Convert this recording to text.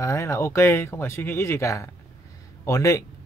Đấy là ok, không phải suy nghĩ gì cả, ổn định.